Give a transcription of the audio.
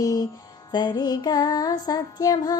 సరిగా సత్యభామ.